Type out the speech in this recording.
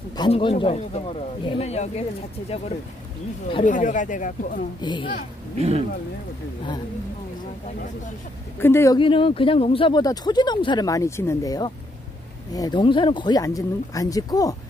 반건조. 그러면 여기에서 자체적으로 발효가 돼갖고. 예. 아. 근데 여기는 그냥 농사보다 초지 농사를 많이 짓는데요. 예, 농사는 거의 안 짓고.